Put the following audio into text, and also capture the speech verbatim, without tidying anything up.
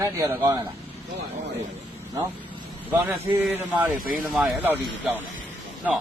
အဲ့တရားတော့ကောင်းရလား။ ကောင်းပါပြီနော်။ ဒီကောင်နဲ့ဆေးသမားတွေဘိန်းသမားတွေအဲ့လောက်ထိကြောက်နေနော်။